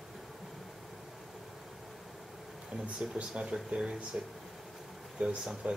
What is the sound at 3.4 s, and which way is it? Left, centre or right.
Speech, right.